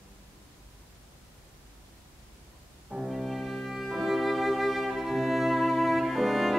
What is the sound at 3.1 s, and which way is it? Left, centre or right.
Music, centre.